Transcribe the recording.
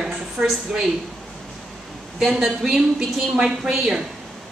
The first grade. Then the dream became my prayer.